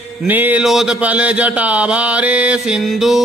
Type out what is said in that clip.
Nilotpal जटाभारे Sindhu.